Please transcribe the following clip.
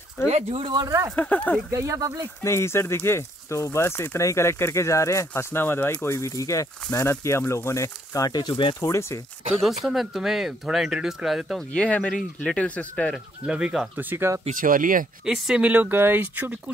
ये झूठ बोल रहा है, दिख गई है पब्लिक। नहीं सर दिखे तो बस इतना ही कलेक्ट करके जा रहे हैं। हंसना मत भाई कोई भी, ठीक है। मेहनत की हम लोगों ने, कांटे चुभे हैं थोड़े से। तो दोस्तों मैं तुम्हें थोड़ा इंट्रोड्यूस करा देता हूँ। ये है मेरी लिटिल सिस्टर लविका, तुषिका पीछे वाली है। इससे मिलो गाइस, छोटी।